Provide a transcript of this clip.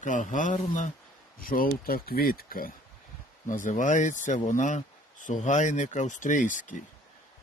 Така гарна жовта квітка. Називається вона сугайник австрійський.